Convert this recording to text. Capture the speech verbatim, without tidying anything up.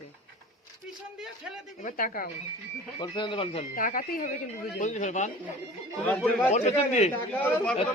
পিছন দিয়ে ফেলে দিবি। এবার তাকাও। ওর পেছন দিয়ে পান ফেলবে। তাকাতেই হবে কিন্তু দুজন। কোন দিকে ফেলবে পান? ওর পেছন দিয়ে।